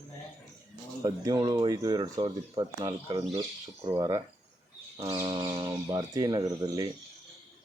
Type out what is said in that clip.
17/5/2024ರಂದು ಶುಕ್ರವಾರ ಭಾರತೀಯ ನಗರದಲ್ಲಿ.